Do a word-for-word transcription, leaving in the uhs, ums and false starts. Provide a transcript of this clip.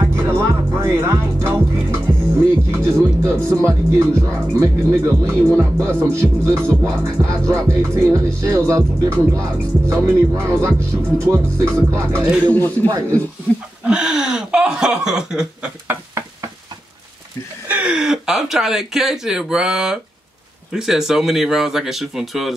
I get a lot of bread, I ain't dopey. Me and Key just linked up, somebody getting dropped. Make a nigga lean when I bust, I'm shooting zips a walk. I drop eighteen hundred shells out two different blocks. So many rounds, I can shoot from twelve to six o'clock. I eight and one Sprite. Oh. I'm trying to catch it, bro. He said so many rounds I can shoot from twelve to